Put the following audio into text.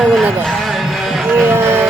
Nagar.